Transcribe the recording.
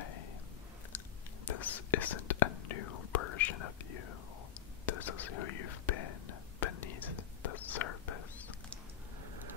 This isn't a new version of you. This is who you've been beneath the surface.